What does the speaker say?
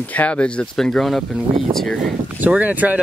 Cabbage that's been growing up in weeds here. So we're gonna try to